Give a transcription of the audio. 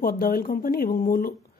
Padma oil company এবং মূল।